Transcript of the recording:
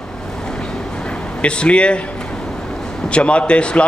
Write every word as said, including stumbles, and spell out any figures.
इसलिए जमात इस्लामी।